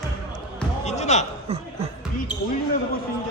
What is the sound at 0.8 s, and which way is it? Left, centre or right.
Basketball bounce, left.